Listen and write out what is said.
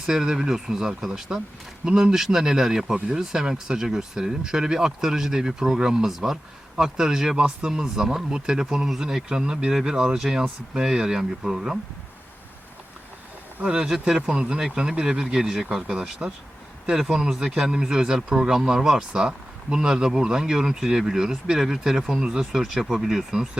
Seyredebiliyorsunuz arkadaşlar. Bunların dışında neler yapabiliriz? Hemen kısaca gösterelim. Şöyle bir aktarıcı diye bir programımız var. Aktarıcıya bastığımız zaman bu telefonumuzun ekranını birebir araca yansıtmaya yarayan bir program. Araca telefonumuzun ekranı birebir gelecek arkadaşlar. Telefonumuzda kendimize özel programlar varsa bunları da buradan görüntüleyebiliyoruz. Birebir telefonunuzda search yapabiliyorsunuz.